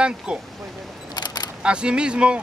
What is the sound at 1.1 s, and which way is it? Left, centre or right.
Single-lens reflex camera, left.